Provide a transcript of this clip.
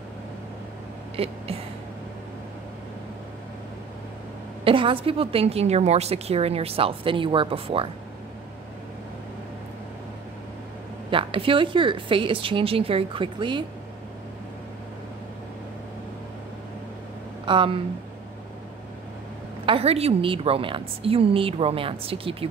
It has people thinking you're more secure in yourself than you were before. Yeah, I feel like your fate is changing very quickly. I heard you need romance. You need romance to keep you